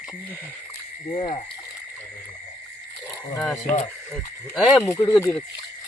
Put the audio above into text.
হ্যাঁ, মুখে টুকে দিয়ে।